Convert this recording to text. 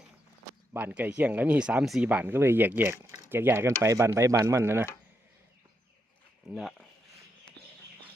บ้านใกล้เคียงก็มี3-4บ้านก็เลยแยกแยกแยกย้ายกันไปบ้านไปบ้านมันนะ